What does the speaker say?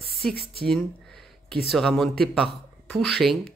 Sixtine, qui sera montée par Pouchin.